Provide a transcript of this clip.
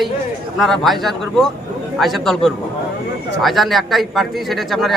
আপনারা ভাইজান করবো, আইএসএফ দল করবো। ভাইজান একটাই প্রার্থী, সেটা হচ্ছে আপনার।